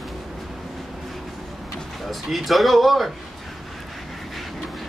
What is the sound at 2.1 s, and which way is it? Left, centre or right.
Speech, centre.